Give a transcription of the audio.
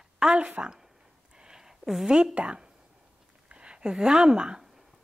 Alpha, Β, Γ.